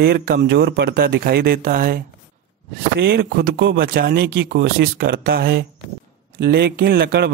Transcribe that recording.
शेर कमज़ोर पड़ता दिखाई देता है। शेर खुद को बचाने की कोशिश करता है, लेकिन।